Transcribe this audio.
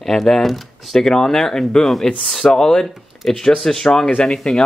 And then stick it on there and boom, it's solid. It's just as strong as anything else.